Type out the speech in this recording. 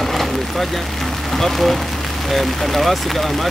Tumefanya ambapo mkandarasi gharama.